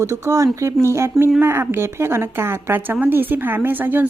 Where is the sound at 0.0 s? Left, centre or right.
Right.